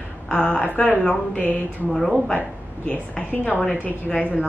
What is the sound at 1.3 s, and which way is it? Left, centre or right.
Speech, left.